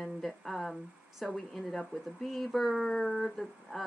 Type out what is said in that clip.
so we ended up with a beaver.